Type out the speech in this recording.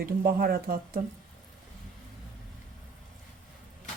Baharat attım.